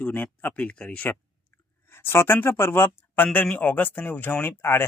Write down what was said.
Appeal કરી છે. સ્વાતંત્ર્ય પર્વ 15મી ઓગસ્ટની ઉજવણી આડે.